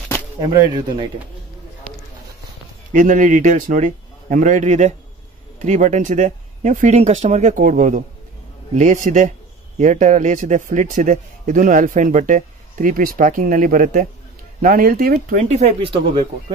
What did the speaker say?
ಎಂಬ್ರಾಯ್ಡ್ರಿದು nighty. ಇದರಲ್ಲಿ details ನೋಡಿ, embroidery ಇದೆ, 3 ಬಟನ್ಸ್ ಇದೆ. ನೀವು ಫೀಡಿಂಗ್ ಕಸ್ಟಮರ್ಗೆ ಕೊಡ್ಬೋದು. ಲೇಸ್ ಇದೆ, ಏರ್ಟೆಲ್ ಲೇಸ್ ಇದೆ, ಫ್ಲಿಟ್ಸ್ ಇದೆ. ಇದನ್ನು ಅಲ್ಫೈನ್ ಬಟ್ಟೆ, 3 ಪೀಸ್ ಪ್ಯಾಕಿಂಗ್ನಲ್ಲಿ ಬರುತ್ತೆ. ನಾನು ಹೇಳ್ತೀವಿ 25 ಪೀಸ್ ತಗೋಬೇಕು.